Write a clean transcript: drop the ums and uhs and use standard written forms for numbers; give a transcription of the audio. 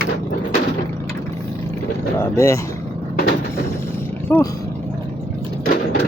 Grabe. Whew.